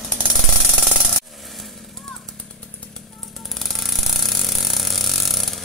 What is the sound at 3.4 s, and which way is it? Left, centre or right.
Ratchet, centre.